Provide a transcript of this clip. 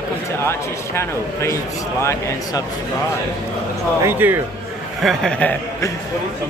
Welcome to Archie's channel. Please like and subscribe. Thank you.